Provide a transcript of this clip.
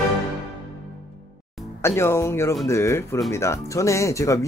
안녕 여러분들, 부릅니다. 전에 제가